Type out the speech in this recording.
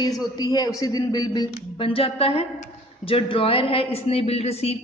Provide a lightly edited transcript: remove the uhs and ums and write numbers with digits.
होती है उसी दिन बिल बन जाता है। जो ड्रॉयर है इसने बिल रिसीव।